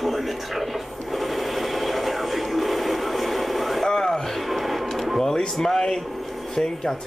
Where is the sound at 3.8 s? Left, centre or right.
Centre.